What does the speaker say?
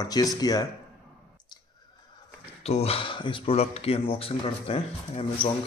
Purchase किया है। तो इस प्रोडक्ट की अनबॉक्सिंग करते हैं। अमेज़ॉन।